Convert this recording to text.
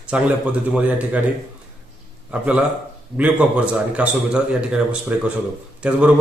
चांगल्या पद्धतीमध्ये या ठिकाणी आपल्याला ब्ल्यू कॉपरचा आणि कासोबीचा या ठिकाणी आपण स्प्रे करू शकतो. त्याचबरोबर.